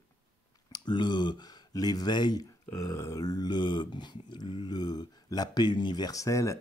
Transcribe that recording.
L'éveil, la paix universelle.